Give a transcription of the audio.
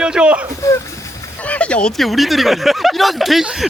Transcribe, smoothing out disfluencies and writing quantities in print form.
야, 어떻게 우리들이 걸려? 이런 개.